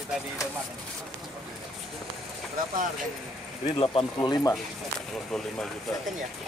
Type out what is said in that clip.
Kita di Demak. Berapa harganya? Ini 85 juta. Second ya?